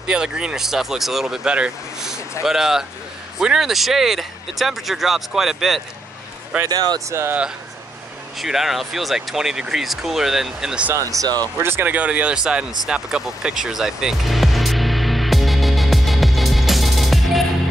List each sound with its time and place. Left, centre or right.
0.0 s speech: centre
6.7 s speech: right
7.1 s speech: right
8.4 s speech: centre
11.0 s speech: right
11.6 s speech: right
12.8 s music: centre